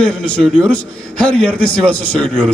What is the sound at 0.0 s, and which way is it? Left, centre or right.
A man's voice, left.